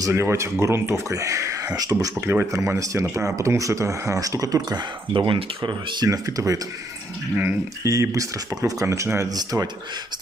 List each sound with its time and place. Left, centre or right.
0.1 s speech: right
1.7 s speech: right
2.2 s speech: right
4.6 s speech: right
6.0 s speech: right
7.8 s speech: right
9.4 s speech: right